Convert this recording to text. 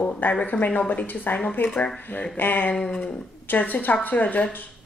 I recommend nobody to sign no paper. Very good. And just to talk to a judge.